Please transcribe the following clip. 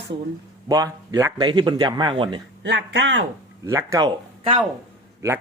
0 บ่หลักใดที่เพิ่นย้ำมากงวดนี่ หลักเก้า หลักเก้า เก้า หลัก